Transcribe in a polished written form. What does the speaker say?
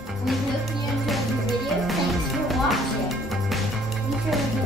We hope you enjoyed the video. Thanks for watching. Be sure to